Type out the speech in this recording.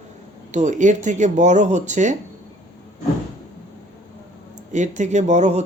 তো এর থেকে বড় হচ্ছে।